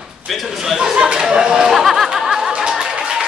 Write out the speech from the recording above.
Vincent decided to.